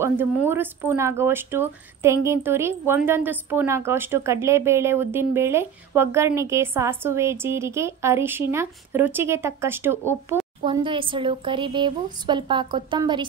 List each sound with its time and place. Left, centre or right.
0.0 s speech: centre